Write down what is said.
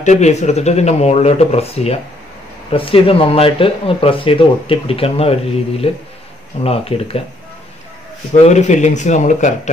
മറ്റേ പീസ് എടുത്തിട്ട് ഇതിന്റെ മുകളിലോട്ട് പ്രസ് ചെയ്യുക. പ്രസ് ചെയ്ത് നന്നായിട്ട് ഒന്ന് പ്രസ് ചെയ്ത് ഒട്ടി പിടിക്കുന്ന ഒരു രീതിയിൽ നമ്മളാക്കിയെടുക്കുക. ഇപ്പോൾ ഒരു ഫില്ലിങ്സ് നമ്മൾ കറക്റ്റ്.